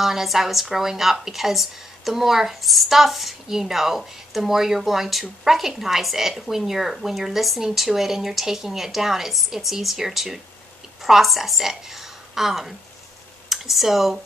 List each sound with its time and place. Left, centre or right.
0.0 s a woman's voice: centre